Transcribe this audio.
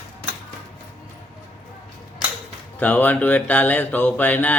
Stove అంటూ పెట్టాలి. Stove పైన.